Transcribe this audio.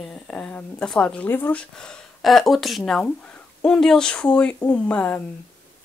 A falar dos livros, outros não. Um deles foi uma.